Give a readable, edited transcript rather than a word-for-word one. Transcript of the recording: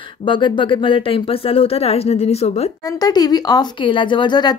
बघत बघत माझा टाइमपास चालू होता राजनंदिनीसोबत. नंतर TV off केला. जवळजवळ.